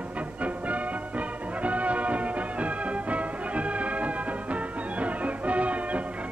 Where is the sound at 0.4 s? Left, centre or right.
Right.